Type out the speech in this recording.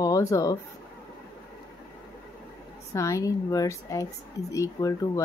Cos of sine inverse x is equal to